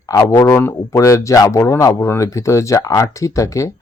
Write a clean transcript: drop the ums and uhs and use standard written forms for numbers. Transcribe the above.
আবরণ, উপরের যে আবরণ, আবরণের ভিতরে যে আঠি থাকে।